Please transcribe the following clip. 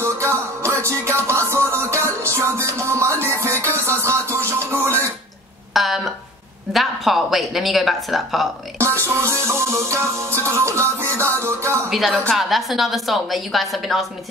That part, wait, let me go back to that part. Wait. Vida Loca, that's another song that you guys have been asking me to